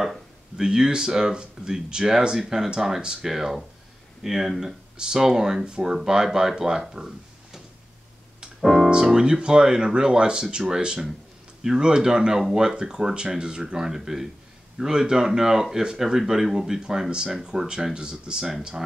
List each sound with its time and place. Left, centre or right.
0.6 s speech: centre
8.4 s piano: centre
9.0 s speech: centre
11.6 s speech: centre